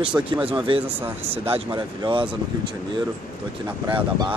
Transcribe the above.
Estou aqui mais uma vez nessa cidade maravilhosa, no Rio de Janeiro. Estou aqui na Praia da Barra.